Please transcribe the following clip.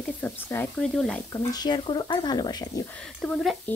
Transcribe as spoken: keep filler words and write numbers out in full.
Subscribe করে দিও, like comment share করো আর ভালোবাসা দিও। তো বন্ধুরা।